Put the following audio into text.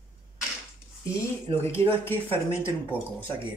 Y lo que quiero es que fermenten un poco, o sea que